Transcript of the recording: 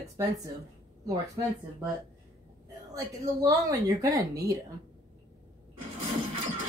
Expensive, more expensive, but like in the long run, you're gonna need them.